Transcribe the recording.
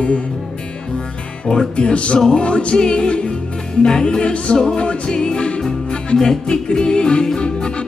O tie žodžiai, meilės žodžiai, netikri.